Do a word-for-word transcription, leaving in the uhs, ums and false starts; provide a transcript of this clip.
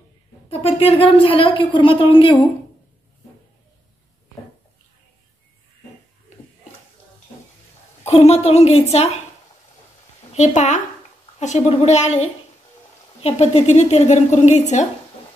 आपण तेल गरम झालं की खुर्मा तळून घेऊ. खुर्मा तळून घ्यायचा. हे पहा असे बुडबुडे आले. या पद्धतीने तेल गरम करून घ्यायचं.